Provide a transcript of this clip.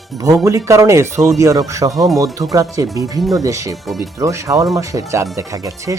ভৌগোলিক কারণে সৌদি আরব সহ মধ্যপ্রাচ্যে বিভিন্ন দেশে পবিত্র শাওয়াল মাসের চাঁদ দেখা গেছে।